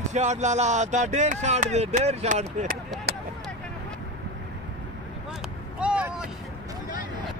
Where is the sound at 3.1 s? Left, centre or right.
Right.